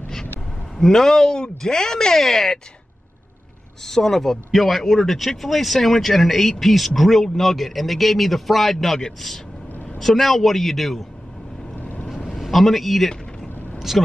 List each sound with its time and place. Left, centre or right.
0.7 s speech: centre
3.8 s speech: centre
11.7 s vehicle: left
12.4 s a man's voice: centre
13.7 s vehicle: centre